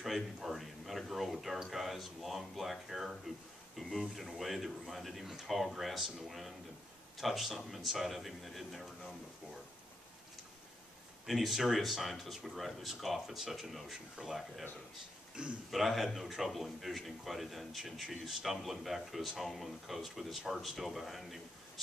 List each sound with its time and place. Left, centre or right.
0.0 s speech: centre
11.2 s speech: centre
14.2 s speech: right
15.4 s speech: centre
15.7 s speech: centre